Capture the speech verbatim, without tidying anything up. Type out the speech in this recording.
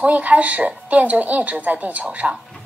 从一开始，电就一直在地球上。